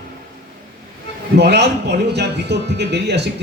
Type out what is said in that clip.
মরার পরেও যার ভিতর থেকে বেরিয়ে আসে।